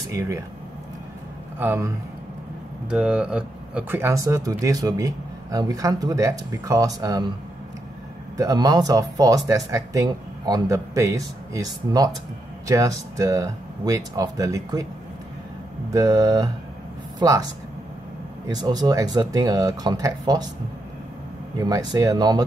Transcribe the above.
Area. A quick answer to this will be we can't do that because the amount of force that's acting on the base is not just the weight of the liquid. The flask is also exerting a contact force. You might say a normal